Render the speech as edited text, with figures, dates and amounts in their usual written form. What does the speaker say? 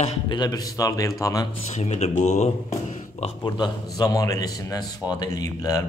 Belə bir Star Delta'nın sxemidir bu. Bax, burada zaman relesindən istifadə eləyiblər.